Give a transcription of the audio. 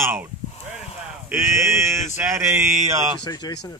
Is that a... What'd you say, Jason?